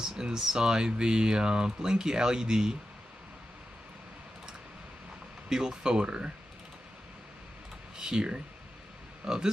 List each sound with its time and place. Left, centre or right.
0.2 s speech: centre
5.5 s speech: centre
8.0 s speech: centre